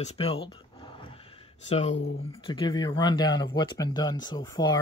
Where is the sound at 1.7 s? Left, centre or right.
Left.